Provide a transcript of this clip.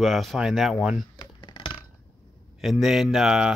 find that one. And then